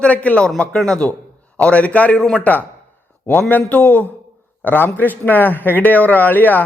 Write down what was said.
ಓದಿರಕ್ಕಿಲ್ಲ ಅವ್ರ ಮಕ್ಕಳನ್ನದು, ಅವ್ರ ಅಧಿಕಾರ ಇರೋ ಮಟ್ಟ. ಒಮ್ಮೆಂತೂ ರಾಮಕೃಷ್ಣ ಹೆಗಡೆ ಅವರ ಅಳಿಯ.